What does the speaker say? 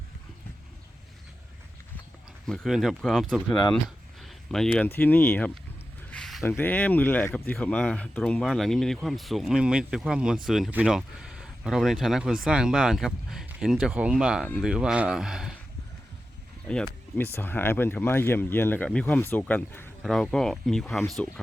เมื่อคืนครับความสนุกสนาน มาเยือนที่นี่ครับ ตั้งแต่มือแรกครับที่เขามาตรงบ้านหลังนี้มีแต่ความสุขไม่แต่ความมวลซืนครับพี่น้อง เราในฐานะคนสร้างบ้านครับ เห็นเจ้าของบ้านหรือว่า ญาติมิตรสหายเพิ่นเข้ามาเยี่ยมเยียนแล้วก็มีความสุขกัน เราก็มีความสุขครับ